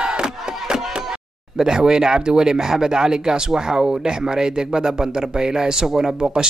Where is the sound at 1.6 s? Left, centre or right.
Centre.